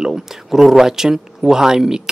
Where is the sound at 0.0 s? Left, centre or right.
Centre.